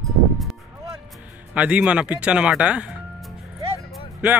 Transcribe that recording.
అది మన పిచ్ అన్నమాట.